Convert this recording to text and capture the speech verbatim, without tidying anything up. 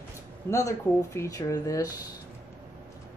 Another cool feature of this.